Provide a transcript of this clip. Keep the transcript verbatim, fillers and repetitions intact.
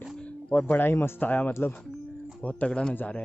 और बड़ा ही मस्त आया, मतलब बहुत तगड़ा नज़ारा है।